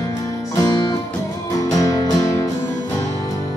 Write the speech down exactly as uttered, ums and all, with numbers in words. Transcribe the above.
(no speech)